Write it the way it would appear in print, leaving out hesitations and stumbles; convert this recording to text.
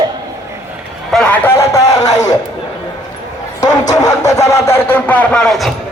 पण हटायला तयार नाहीये. तुमची फक्त जबाबदारी तुम्ही पार पाडायची.